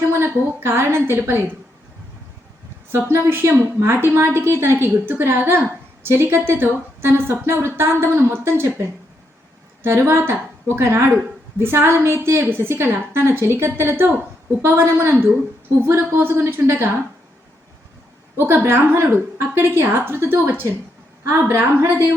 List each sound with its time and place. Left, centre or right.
0.1 s a woman's voice: right
2.9 s a woman's voice: right
9.8 s a woman's voice: right
18.3 s a woman's voice: right